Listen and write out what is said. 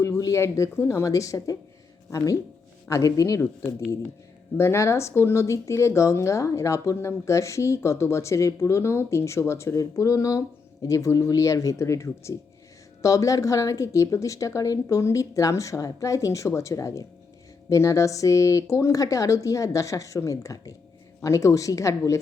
ভুলভুলিয়ায় দেখুন আমাদের সাথে, আমি আগের দিনের উত্তর দিয়ে দিই। বেনারস কোন নদীর তীরে? গঙ্গা। এর অপর নাম কাশী। কত বছরের পুরনো? 300 বছরের পুরনো। এই যে ভুলভুলিয়ার ভেতরে ঢুকছি। তবলার ঘরানাকে কে প্রতিষ্ঠা করেন? পণ্ডিত রাম সহায়, প্রায় 300 বছর আগে। বেনারসে কোন ঘাটে আরতি হয়? দশাশ্বমেধ ঘাটে। অনেকে অসি ঘাট বলে।